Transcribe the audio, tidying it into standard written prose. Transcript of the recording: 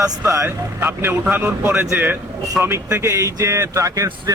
রাস্তায় আপনি উঠানোর পরে যে শ্রমিক থেকে এই যে ট্রাকের যে